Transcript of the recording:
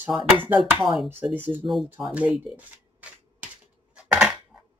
There's no time, so this is an all-time reading.